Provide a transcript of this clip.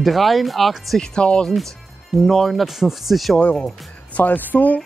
83.950 Euro. Falls du